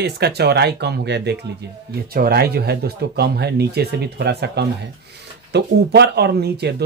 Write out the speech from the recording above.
इसका चौड़ाई कम हो गया, देख लीजिए ये चौड़ाई जो है दोस्तों कम है, नीचे से भी थोड़ा सा कम है। तो ऊपर और नीचे।